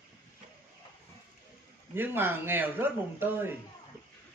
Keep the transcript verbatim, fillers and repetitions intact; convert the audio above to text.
Nhưng mà nghèo rớt mùng tơi.